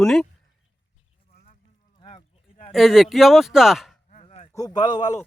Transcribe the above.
শুনি। এই যে কি অবস্থা? খুব ভালো ভালো।